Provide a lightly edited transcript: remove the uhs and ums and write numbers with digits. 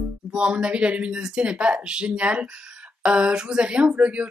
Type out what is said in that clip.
Bon, à mon avis, la luminosité n'est pas géniale. Je vous ai rien vlogué.